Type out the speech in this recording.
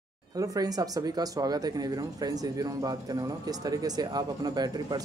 Hello friends, आप सभी का स्वागत है एक नई वीडियो में। फ्रेंड्स, इस वीडियो में बात करने वाला हूँ किस तरीके से आप अपना बैटरी।